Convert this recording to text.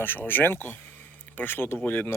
Нашу ожинку. Пройшло доволі.